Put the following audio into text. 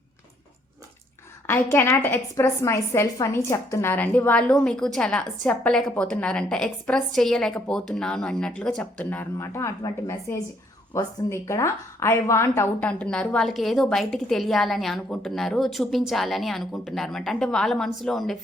I cannot express my self అని చెప్తున్నారండి. వాళ్ళు మీకు చాలా చెప్పలేకపోతున్నారంట, ఎక్స్ప్రెస్ చేయలేకపోతున్నాను అన్నట్లుగా చెప్తున్నారు అనమాట. అటువంటి మెసేజ్ వస్తుంది ఇక్కడ. I want out అంటున్నారు. వాళ్ళకి ఏదో బయటికి తెలియాలని అనుకుంటున్నారు, చూపించాలని అనుకుంటున్నారు అనమాట. అంటే వాళ్ళ మనసులో ఉండే.